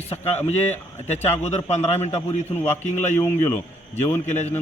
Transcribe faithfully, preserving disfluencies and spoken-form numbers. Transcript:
सकाळ म्हणजे त्याच्या अगोदर पंधरा मिनिटापूर्वी इथून वॉकिंगला येऊन गेलो. जेवण केल्याच्या.